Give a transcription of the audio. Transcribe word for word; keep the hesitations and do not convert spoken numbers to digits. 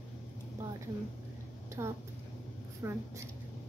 Bottom, top, front.